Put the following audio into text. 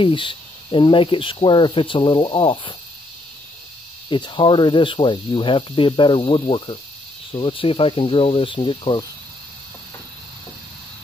Piece and make it square if it's a little off. It's harder this way. You have to be a better woodworker. So let's see if I can drill this and get close.